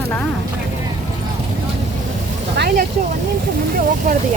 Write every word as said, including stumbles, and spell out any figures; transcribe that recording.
ಅಲ್ಲ ಬಾಯಿಲಿ ಹೆಚ್ಚು ಒಂದು ನಿಮಿಷ ಮುಂದೆ ಹೋಗ್ಬಾರ್ದು.